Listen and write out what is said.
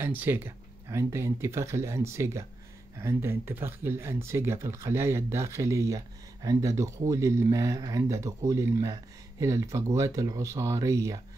الأنسجة، عند انتفاخ الأنسجة، عند انتفاخ الأنسجة في الخلايا الداخلية، عند دخول الماء إلى الفجوات العصارية.